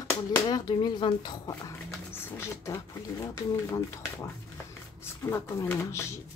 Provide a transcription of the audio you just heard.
Pour l'hiver 2023. Sagittaire pour l'hiver 2023. Qu'est-ce qu'on a comme énergie?